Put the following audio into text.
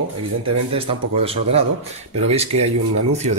Evidentemente está un poco desordenado, pero veis que hay un anuncio.